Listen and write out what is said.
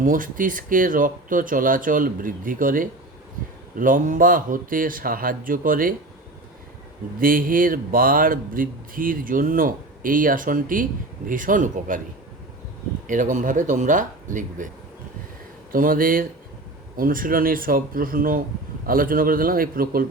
মস্তিষ্কের রক্ত চলাচল বৃদ্ধি করে, লম্বা হতে সাহায্য করে, দেহের বাড় বৃদ্ধির জন্য এই আসনটি ভীষণ উপকারী। এরকমভাবে তোমরা লিখবে। তোমাদের অনুশীলনীর সব প্রশ্ন আলোচনা করে দিলাম। এই প্রকল্প।